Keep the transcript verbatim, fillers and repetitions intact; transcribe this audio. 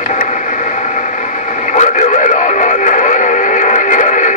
Roger, right on, on.